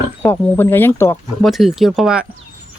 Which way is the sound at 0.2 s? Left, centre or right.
Centre.